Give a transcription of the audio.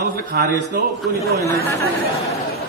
माणूस खार येस ना हो, कोणी कोणी.